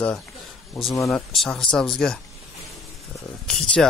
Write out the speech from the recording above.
O'zi mana Shahrisabzga kecha.